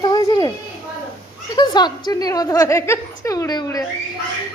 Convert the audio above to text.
হয়েছে রে, শাকচুন্নির মতো হয়ে গেছে উড়ে উড়ে।